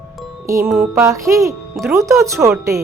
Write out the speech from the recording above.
ইমু পাখি দ্রুত ছোটে।